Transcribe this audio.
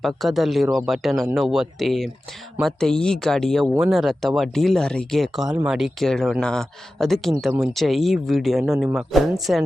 ಪಕ್ಕದಲ್ಲಿರುವ ಬಟನನ್ನು ಒತ್ತಿ. ಮತ್ತು ಈ ಗಾಡಿಯ ಓನರ್ ಅಥವಾ ಡೀಲರಿಗೆ ಕಾಲ್ ಮಾಡಿ ಕೇಳೋಣ. ಅದಕ್ಕಿಂತ ಮುಂಚೆ ಈ ವಿಡಿಯೋನು ನಿಮ್ಮ ಫ್ರೆಂಡ್ಸ್ ಆ್ಯಂಡ್.